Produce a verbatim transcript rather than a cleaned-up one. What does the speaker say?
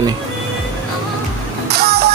Nih.